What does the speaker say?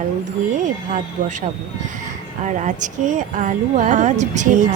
ধুয়ে ভাত বসাবো। আর আজকে আলু আর আজ।